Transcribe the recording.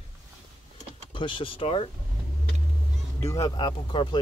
Push to start. Do have Apple CarPlay.